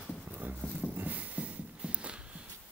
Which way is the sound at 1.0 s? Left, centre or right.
Right.